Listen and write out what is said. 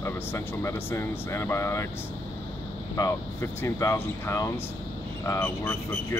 Of essential medicines, antibiotics, about 15,000 pounds worth of goods.